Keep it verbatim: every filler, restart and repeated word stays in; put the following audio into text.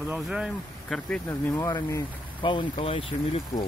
Продолжаем корпеть над мемуарами Павла Николаевича Милюкова.